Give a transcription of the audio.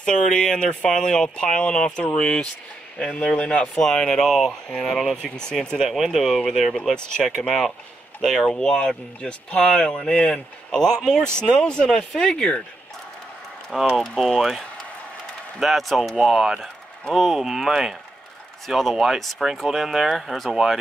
30 and they're finally all piling off the roost and literally not flying at all. And I don't know if you can see them through that window over there, but let's check them out. They are wadding, just piling in. A lot more snows than I figured. Oh boy, that's a wad. Oh man. See all the white sprinkled in there? There's a white.